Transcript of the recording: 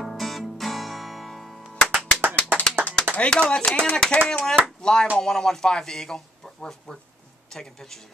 There you go. That's Anna Kaelin live on 101.5 The Eagle. We're taking pictures of